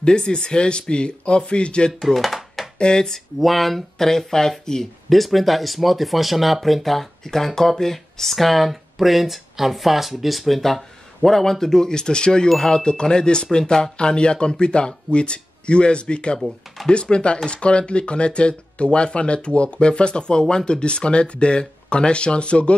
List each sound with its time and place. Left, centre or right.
0.0 s speech: left
2.0 s a sound: centre
2.8 s speech: centre
3.3 s speech: centre
5.1 s speech: centre; by 22.8 s left